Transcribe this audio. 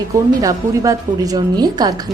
কর্মীরা পরিবার পরিজন নিয়ে কারখানা।